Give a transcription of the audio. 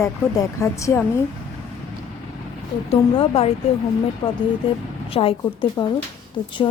দেখো দেখাচ্ছি আমি। তো তোমরাও বাড়িতে হোমমেড পদ্ধতিতে ট্রাই করতে পারো। তো।